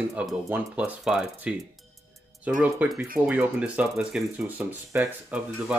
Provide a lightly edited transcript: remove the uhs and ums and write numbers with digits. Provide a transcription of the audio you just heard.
Of the OnePlus 5T. So real quick, before we open this up, let's get into some specs of the device.